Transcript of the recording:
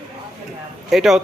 এটা।